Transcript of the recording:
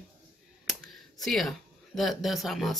So yeah, that's how my